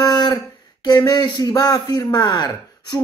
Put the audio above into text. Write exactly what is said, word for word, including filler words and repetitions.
Que Messi va a firmar su